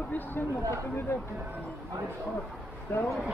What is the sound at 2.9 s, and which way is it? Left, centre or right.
Speech, left.